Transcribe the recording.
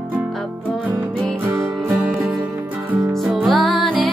Up on me. So.